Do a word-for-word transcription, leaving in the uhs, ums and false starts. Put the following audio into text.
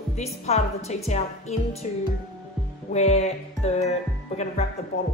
This part of the tea towel into where the we're gonna wrap the bottle.